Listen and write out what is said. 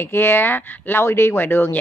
Kia lôi đi ngoài đường.